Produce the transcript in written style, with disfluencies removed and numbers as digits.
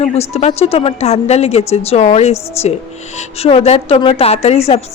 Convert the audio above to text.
বুঝতে পারছো তো আমার ঠান্ডা লেগেছে, জ্বর এসছে। সো that তোমরা তাড়াতাড়ি।